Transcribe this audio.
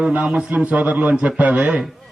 నా ముస్లిం సోదరులు అని చెప్పావే.